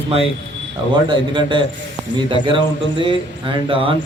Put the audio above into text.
My word, ఎందుకంటే మీ దగ్గర ఉంటుంది అండ్ ఆన్.